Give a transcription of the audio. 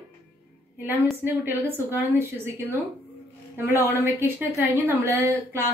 എല്ലാ മിസ്സിന്റെ കുട്ടികൾക്ക് സുഖമാണെന്ന് വിശ്വസിക്കുന്നു. നമ്മൾ ഓണം വെക്കേഷനൊക്കെ കഴിഞ്ഞ് നമ്മൾ ക്ലാസ്.